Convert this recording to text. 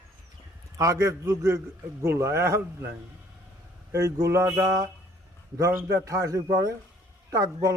আগের যুগে গোলা, এখন নাই। এই গোলাটা ধরেন যে থাকলে পরে তাক বলা।